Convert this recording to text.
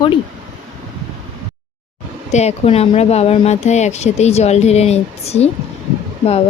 করি। তো এখন আমরা বাবার মাথায় একসাথেই জল ঢেলে নিচ্ছি। বাবা।